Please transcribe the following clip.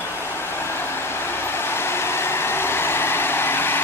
(no speech)